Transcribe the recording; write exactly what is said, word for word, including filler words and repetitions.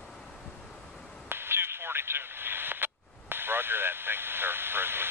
two forty-two. Roger that. Thank you, sir. Roger.